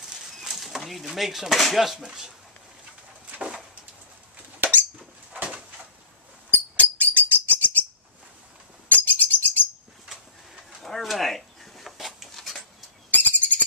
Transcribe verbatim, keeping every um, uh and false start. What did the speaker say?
I need to make some adjustments. All right.